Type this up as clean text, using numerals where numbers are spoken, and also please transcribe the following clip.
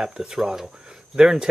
The throttle. They're